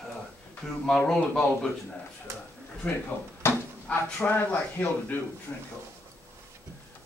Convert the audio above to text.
Who my rolling ball butcher knives, Trent Cole. I tried like hell to do it with Trent Cole.